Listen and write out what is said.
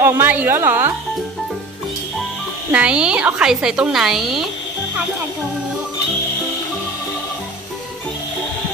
ออกมาอีกแล้วเหรอ ไหน เอาไข่ใส่ตรงไหน ไข่ใส่ตรงนี้